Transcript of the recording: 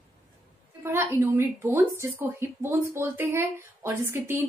पढ़ा innominate bones, जिसको hip bones बोलते हैं और जिसके तीन